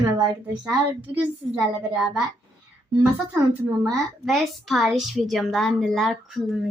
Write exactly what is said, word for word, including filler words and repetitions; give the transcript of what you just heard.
Merhaba arkadaşlar. Bugün sizlerle beraber masa tanıtımımı ve sipariş videomda neler kullanacağım.